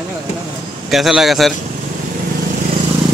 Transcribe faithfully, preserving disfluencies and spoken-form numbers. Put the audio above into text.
कैसा लगा सर?